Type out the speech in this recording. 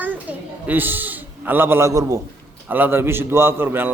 ইস, আল্লাহ ভালো করবো, আল্লাহ তার বেশি দোয়া করবে আল্লাহ।